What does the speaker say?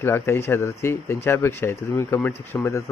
1,80,000ची त्यांची अपेक्षा आहे. तर तुम्ही कमेंट सेक्शनमध्ये.